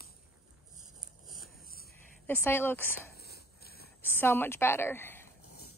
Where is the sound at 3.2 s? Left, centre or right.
Left.